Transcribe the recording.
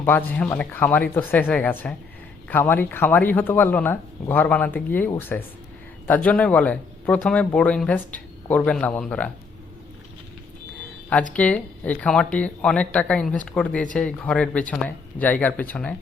বাজে, মানে খামারি তো শেষ হয়ে গেছে, খামারি খামারি হতে পারলো না, ঘর বানাতে গিয়েই ও শেষ। তার জন্যই বলে প্রথমে বড় ইনভেস্ট করবেন না বন্ধুরা। আজকে এই খামারটি অনেক টাকা ইনভেস্ট করে দিয়েছে এই ঘরের পেছনে, জায়গার পেছনে।